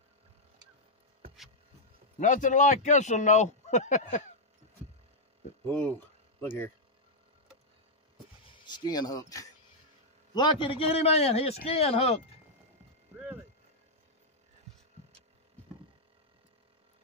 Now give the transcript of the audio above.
Nothing like this one, though. Ooh, look here. Skin hooked. Lucky to get him in. His skin hooked. Really?